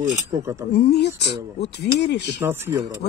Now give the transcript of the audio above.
Сколько там Нет, стоило? Вот веришь? 15 евро, да?